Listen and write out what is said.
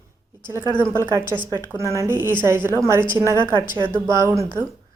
చిలకడ దుంపలు కట్ చేసి పెట్టుకున్నానండి ఈ సైజులో. మరి చిన్నగా కట్ చేయొద్దు, బాగుండదు.